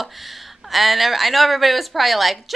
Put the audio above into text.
And I know everybody was probably like,